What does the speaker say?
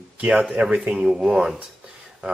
get everything you want.